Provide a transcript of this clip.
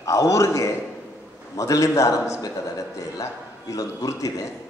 ಅವ್ರಿಗೆ ಮೊದಲಿಂದ ಆರಂಭಿಸಬೇಕಾದ ಅಗತ್ಯ ಇಲ್ಲ. ಇಲ್ಲೊಂದು ಗುರುತಿದೆ.